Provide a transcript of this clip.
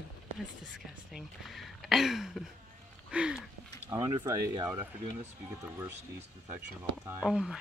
That's disgusting. I wonder if I ate out after doing this, if you get the worst yeast infection of all time. Oh my.